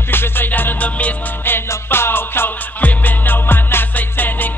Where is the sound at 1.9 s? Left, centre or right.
Left.